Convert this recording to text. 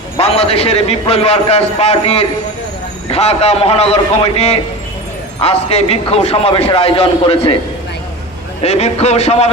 বাংলাদেশের বিপ্লবী ওয়ার্কার্স পার্টির ঢাকা মহানগর কমিটি আজকে বিক্ষোভ সমাবেশের আয়োজন করেছে। এই বিক্ষোভ সমাবেশ।